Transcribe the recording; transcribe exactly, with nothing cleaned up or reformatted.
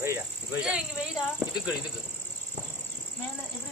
வைடா வைடா. இங்க வைடா. இதுக்கு இதுக்கு. மேல எப்படி?